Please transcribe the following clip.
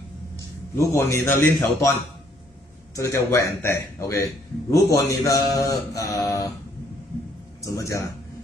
如果你的链条断，这个叫 wear and tear，OK。如果你的怎么讲啊？